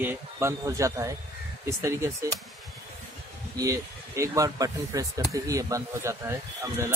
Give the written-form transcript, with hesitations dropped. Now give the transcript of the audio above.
ये बंद हो जाता है। इस तरीके से ये एक बार बटन प्रेस करते ही ये बंद हो जाता है अम्ब्रेला।